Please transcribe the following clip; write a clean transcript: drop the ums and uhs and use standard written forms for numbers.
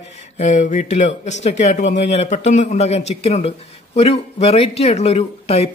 വീട്ടിലോ ഗസ്റ്റൊക്കെ ആയിട്ട് വന്നു കഴിഞ്ഞാൽ പെട്ടെന്ന് ഉണ്ടാക്കാൻ ചിക്കനുണ്ട്. ഒരു വെറൈറ്റി ആയിട്ടുള്ളൊരു ടൈപ്പ്.